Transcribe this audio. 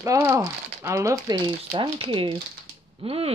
Oh, I love these. Thank you.